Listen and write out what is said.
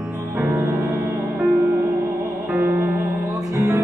No.